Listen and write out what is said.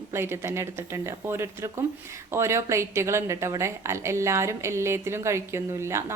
പ്ലേറ്റിൽ തന്നെ എടുത്തിട്ടുണ്ട്. അപ്പോൾ ഓരോരുത്തർക്കും ഓരോ പ്ലേറ്റുകളുണ്ട് കേട്ടോ ഇവിടെ. എല്ലാവരും എല്ലാത്തിലും കഴിക്കൊന്നുമില്ല.